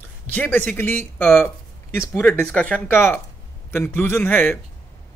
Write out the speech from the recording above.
ये बेसिकली इस पूरे डिस्कशन का कंक्लूजन है।